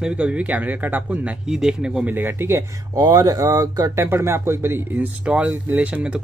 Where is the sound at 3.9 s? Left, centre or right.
Right.